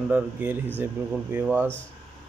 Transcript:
Under gear हिस्से बिल्कुल बेआवाज़।